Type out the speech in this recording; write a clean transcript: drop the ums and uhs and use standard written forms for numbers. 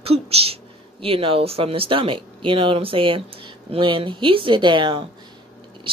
pooch, you know, from the stomach. You know what I'm saying? When he sit down,